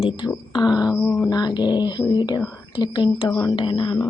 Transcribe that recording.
ಇದ್ವು. ಅವು ನಾಗೆ ವೀಡಿಯೋ ಕ್ಲಿಪ್ಪಿಂಗ್ ತೊಗೊಂಡೆ ನಾನು.